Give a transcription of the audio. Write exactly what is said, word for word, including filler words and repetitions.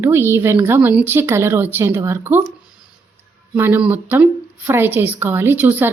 ఈవెన్గా మంచి కలర్ వచ్చేంత వరకు మనం మొత్తం ఫ్రై చేసుకోవాలి. చూసారు.